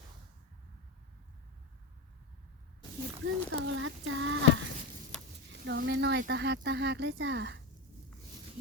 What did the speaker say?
เห็ดผึ้งเกาลัดจ้า ดอกน้อยๆ ตาฮักตาฮักเลยจ้า